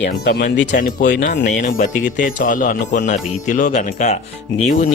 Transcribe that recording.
ఎంతమంది చనిపోయినా నేను బతికితే చాలు అనుకున్న రీతిలో గనక నీవు.